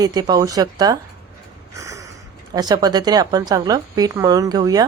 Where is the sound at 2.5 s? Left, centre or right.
Centre.